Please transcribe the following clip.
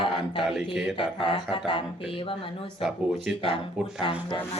antalikkhe, tathāgataṃ devamanussapūjitaṃ, buddhaṃ